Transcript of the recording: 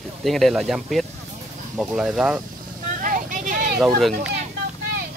Tiếng ở đây là giam piết, một loại rau rừng.